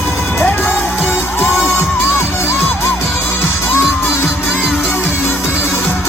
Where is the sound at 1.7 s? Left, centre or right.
Left.